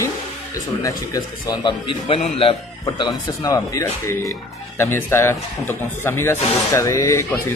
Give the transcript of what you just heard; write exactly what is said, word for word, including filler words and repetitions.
Es sobre unas chicas que son vampiros. Bueno, la protagonista es una vampira que también está junto con sus amigas en busca de conseguir.